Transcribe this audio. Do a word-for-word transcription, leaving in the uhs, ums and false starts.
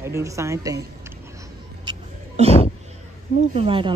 They do the same thing. Moving right along.